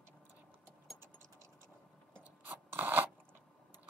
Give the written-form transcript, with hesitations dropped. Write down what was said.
(no speech)